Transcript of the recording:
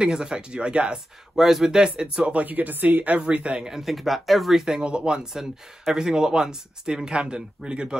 Has affected you, I guess. Whereas with this, it's sort of like you get to see everything and think about everything all at once, and Everything All at Once, Stephen Camden, really good book.